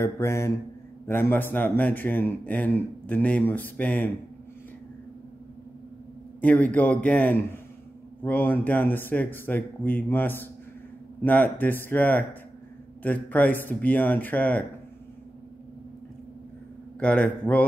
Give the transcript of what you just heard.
Brand that I must not mention in the name of spam. Here we go again, rolling down the six like we must not distract the price to be on track. Gotta roll.